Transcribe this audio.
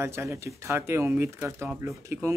हाल चाल है? ठीक ठाक है। उम्मीद करता हूँ आप लोग ठीक होंगे।